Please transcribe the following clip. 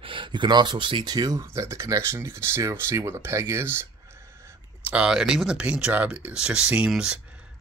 You can also see too that the connection, you can still see where the peg is. And even the paint job, it just seems